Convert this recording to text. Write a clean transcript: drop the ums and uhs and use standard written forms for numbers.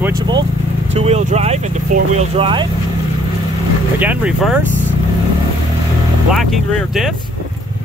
Switchable, two-wheel drive into four-wheel drive. Again, reverse, locking rear diff.